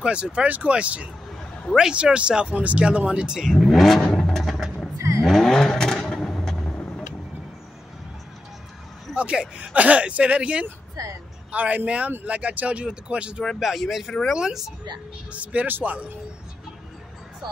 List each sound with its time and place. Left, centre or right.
0.0 s speech: right
1.8 s speech: centre
3.5 s vehicle: centre
4.9 s vehicle: right
5.2 s vehicle: centre
9.1 s a sound: right
9.6 s speech: right
13.6 s speech: centre
15.3 s speech: right